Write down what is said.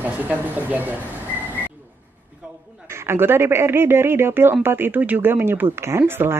Pastikan itu terjaga. Anggota DPRD dari Dapil 4 itu juga menyebutkan setelah